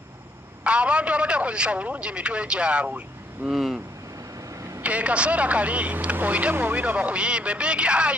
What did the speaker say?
Abantu abatakozesa bulungi mitwe gyabwe. Ke kaseera kali oyite mu Owino bakuyimbe Big Eye.